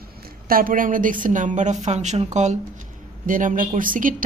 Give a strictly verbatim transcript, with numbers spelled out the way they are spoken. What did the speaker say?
তারপরে আমরা দেখছি number of function call, then আমরা করছি কি।